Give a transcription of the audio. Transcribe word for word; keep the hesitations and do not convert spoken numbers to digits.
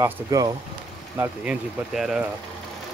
Got to go. Not the engine, but that uh.